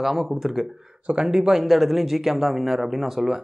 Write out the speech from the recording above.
ஆகாமல் கொடுத்துருக்கு. ஸோ கண்டிப்பாக இந்த இடத்துலையும் ஜிகேம் தான் வின்னர் அப்படின்னு நான் சொல்லுவேன்.